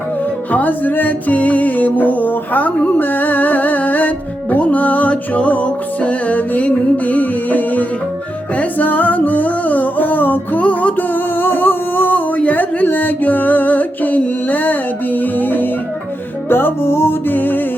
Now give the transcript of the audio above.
Hazreti Muhammed buna çok sevindi. Ezanı okudu, yerle gök inledi. Davudi.